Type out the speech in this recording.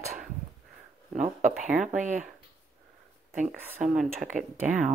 Nope, apparently I think someone took it down.